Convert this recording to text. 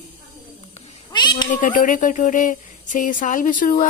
तुम्हारे कटोरे कटोरे से ये साल भी शुरू हुआ।